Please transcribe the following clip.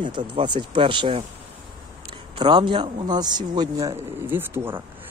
Это 21 травня у нас сегодня, вівторок.